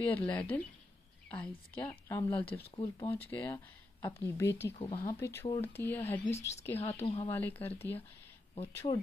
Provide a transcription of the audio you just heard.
Tear laden eyes. क्या रामलाल जब school पहुंच गया, अपनी बेटी को वहाँ पे छोड़ दिया, हेडमिस्ट्रेस के हाथों हवाले कर दिया और छोड़।